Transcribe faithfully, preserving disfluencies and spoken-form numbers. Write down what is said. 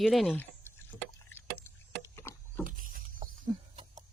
อยู่ได้นี่